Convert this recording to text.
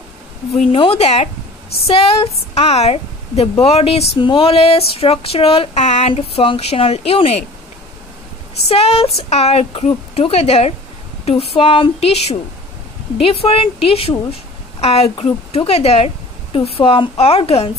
We know that cells are the body's smallest structural and functional unit. Cells are grouped together to form tissue. Different tissues are grouped together to form organs.